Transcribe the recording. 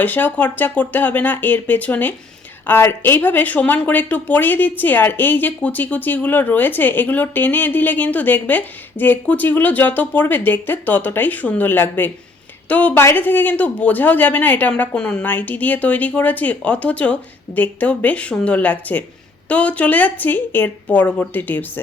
পয়সাও খরচা করতে হবে না এর পেছনে। আর এইভাবে সমান করে একটু পরিয়ে দিচ্ছি। আর এই যে কুচি কুচিগুলো রয়েছে এগুলো টেনে দিলে কিন্তু দেখবে যে কুচিগুলো যত পড়বে দেখতে ততটাই সুন্দর লাগবে। তো বাইরে থেকে কিন্তু বোঝাও যাবে না এটা আমরা কোনো নাইটি দিয়ে তৈরি করেছি, অথচ দেখতেও বেশ সুন্দর লাগছে। তো চলে যাচ্ছি এর পরবর্তী টিপসে।